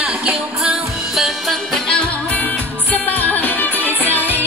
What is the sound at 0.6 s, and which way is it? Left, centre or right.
Music, centre.